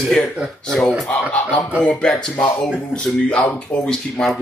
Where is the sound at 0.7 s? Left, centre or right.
Centre.